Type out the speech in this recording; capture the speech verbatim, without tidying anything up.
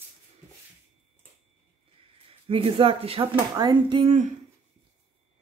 Wie gesagt, ich habe noch ein Ding.